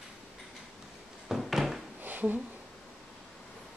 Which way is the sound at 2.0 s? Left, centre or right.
Right.